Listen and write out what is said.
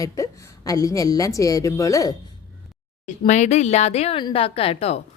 അലിഞ്ഞെല്ലാം ചേരുമ്പോൾ milk made ഇല്ലാതെ ഉണ്ടാക്കാം കേട്ടോ.